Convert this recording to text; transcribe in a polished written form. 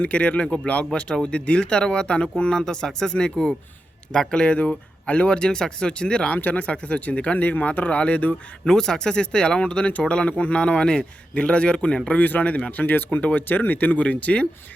కెరియర్లో ఇంకో block buster అవుద్ది. దిల్ తర్వాత అనుకున్నంత సక్సెస్ నీకు దక్కలేదు. అల్లు అర్జున్కి సక్సెస్ వచ్చింది, రామ్ చరణ్కి సక్సెస్ వచ్చింది, కానీ నీకు మాత్రం రాలేదు. నువ్వు సక్సెస్ ఇస్తే ఎలా ఉంటుందో నేను చూడాలనుకుంటున్నాను అని దిల్ రాజు గారు కొన్ని ఇంటర్వ్యూస్లో అనేది మెన్షన్ చేసుకుంటూ వచ్చారు నితిన్ గురించి.